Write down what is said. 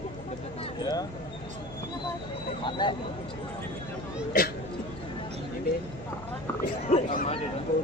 Ya.